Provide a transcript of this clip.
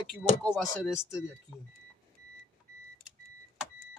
Equivoco, va a ser este de aquí.